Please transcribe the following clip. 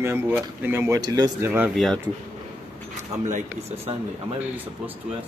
Nimeambiwa ati leo sijavaa viatu. I'm like, it's a Sunday. Am I really supposed to wear?